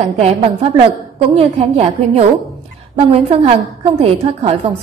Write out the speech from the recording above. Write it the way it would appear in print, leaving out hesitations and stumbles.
Cặn kẽ bằng pháp luật cũng như khán giả khuyên nhủ, bà Nguyễn Phương Hằng không thể thoát khỏi vòng.